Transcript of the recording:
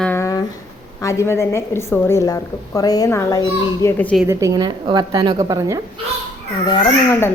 ആദ്യമേ തന്നെ ഒരു സോറി എല്ലാവർക്കും. കുറേ നാളായി ഒരു വീഡിയോ ഒക്കെ ചെയ്തിട്ട് ഇങ്ങനെ വർത്താനമൊക്കെ പറഞ്ഞ്, വേറെ ഒന്നും കൊണ്ടല്ല.